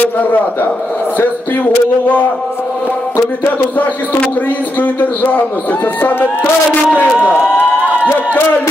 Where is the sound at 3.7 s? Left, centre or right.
Left.